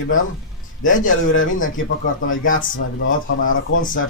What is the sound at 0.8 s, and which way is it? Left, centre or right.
Speech, left.